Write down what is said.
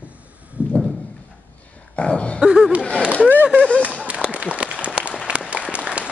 Ow.